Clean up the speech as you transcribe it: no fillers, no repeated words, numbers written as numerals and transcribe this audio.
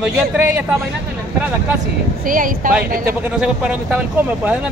Yo entré, ella estaba bailando en la entrada casi. Sí, ahí estaba. Vaya, porque no sé para dónde estaba el come, pues adelante.